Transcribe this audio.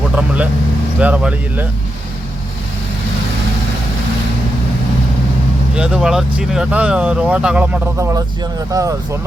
குற்றம் இல்லை, வேறு வழி இல்லை. எது வளர்ச்சின்னு கேட்டால் ரோட்டை அகலம் பண்ணுறதா வளர்ச்சியான்னு கேட்டால் சொல்ல.